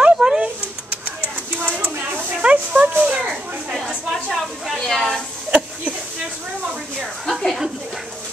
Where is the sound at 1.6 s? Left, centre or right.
Right.